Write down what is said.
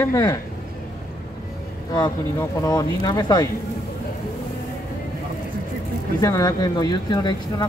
目、我が国のこの新嘗祭、2700年の悠久の歴史の中。